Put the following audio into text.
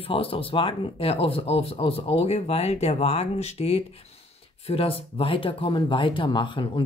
Faust aufs Auge, weil der Wagen steht für das Weiterkommen, Weitermachen. Und